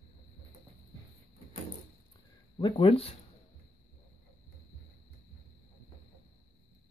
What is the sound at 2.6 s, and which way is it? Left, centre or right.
Speech, centre.